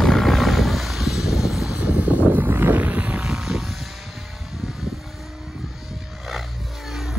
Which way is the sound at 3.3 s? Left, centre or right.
Centre.